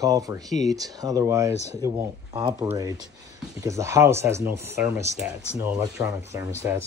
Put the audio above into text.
Call for heat, otherwise it won't operate because the house has no thermostats, no electronic thermostats.